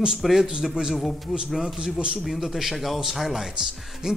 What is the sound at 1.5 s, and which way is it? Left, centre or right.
Speech, centre.